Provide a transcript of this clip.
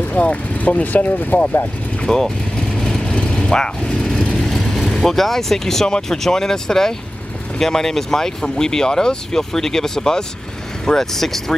From the center of the car back. Cool. Wow. Well, guys, thank you so much for joining us today. Again, my name is Mike from WeeBee Autos. Feel free to give us a buzz. We're at 63.